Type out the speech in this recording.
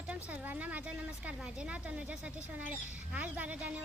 प्रथम सर्वांना माझा नमस्कार. माझे नाव तनुजा सतीश सोनाळे. आज 12 जानेवारी.